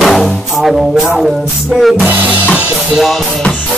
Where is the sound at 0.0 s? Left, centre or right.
Centre.